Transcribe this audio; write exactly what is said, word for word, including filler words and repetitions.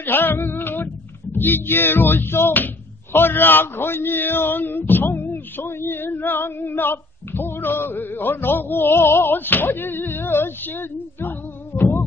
이제로서 허락하면 청순이 낙낙 불어나고 서리신드.